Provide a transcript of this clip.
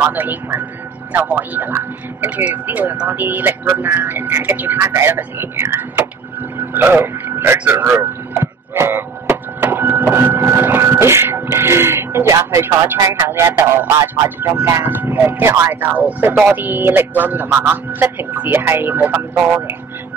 講到英文就可以噶啦。跟住呢度又多啲 leg room 啦，跟住蝦仔咧佢食完嘢啦。 Hello, exit room. 跟住我去坐窗口呢一度，我係坐住中間，跟住我係就即係多啲 leg room 咁樣咯，即係平時係冇咁多嘅。